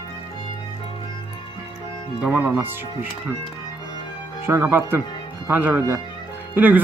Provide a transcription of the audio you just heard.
Damar nasıl çıkmış. Şu an kapattım. Kapanca böyle. Yine güzel.